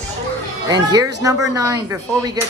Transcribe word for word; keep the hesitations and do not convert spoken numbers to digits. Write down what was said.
And here's number nine before we get